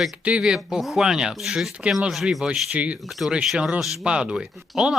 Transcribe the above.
Perspektywie pochłania wszystkie możliwości, które się rozpadły. Ona